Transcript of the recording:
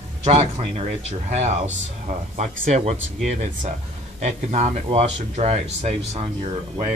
Dry cleaner at your house. Like I said, once again, it's a economic washer and dryer. It saves on your wear.